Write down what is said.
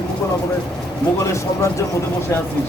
মুঘল আমলের মুঘলের সাম্রাজ্যের মধ্যে বসে আছিস।